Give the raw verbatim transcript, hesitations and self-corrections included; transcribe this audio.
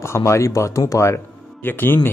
हमारी बातों पर यकीन नहीं।